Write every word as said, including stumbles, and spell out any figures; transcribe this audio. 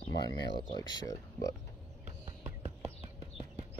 Mine may look like shit, but.